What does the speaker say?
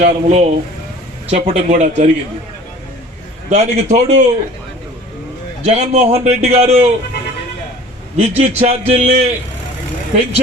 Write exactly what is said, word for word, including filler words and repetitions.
ప్రచారంలో చెప్పడం కూడా జరిగింది. దానికి తోడు జగన్మోహన్ రెడ్డి గారు విద్యుత్ ఛార్జీల్ని పెంచారు.